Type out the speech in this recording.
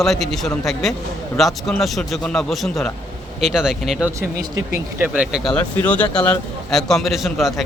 তলায় তিনটি শোরুম থাকবে, রাজকন্যা, সূর্যকন্যা, বসুন্ধরা। এটা দেখেন, এটা হচ্ছে মিষ্টি পিঙ্ক টাইপের একটা কালার, ফিরোজা কালার কম্বিনেশন করা থাকবে।